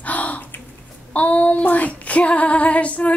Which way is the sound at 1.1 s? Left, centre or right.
Left.